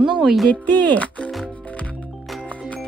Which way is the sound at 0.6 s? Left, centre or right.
Left.